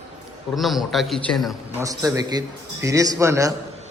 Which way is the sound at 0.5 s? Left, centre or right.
Centre.